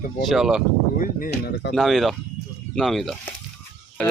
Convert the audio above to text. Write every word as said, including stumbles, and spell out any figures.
চলো। রুই নিন আর কাতলা। নামিয়ে দাও, নামিয়ে দাও।